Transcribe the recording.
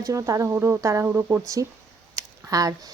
জন্য তাড়াহুড়ো তাড়াহুড়ো করছি। আর।